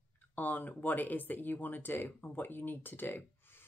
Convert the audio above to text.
on what it is that you want to do and what you need to do.